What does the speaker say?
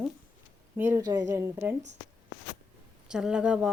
మీరు ట్రై చేయండి ఫ్రెండ్స్. చల్లగా.